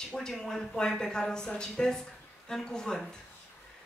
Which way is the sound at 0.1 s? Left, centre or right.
Centre.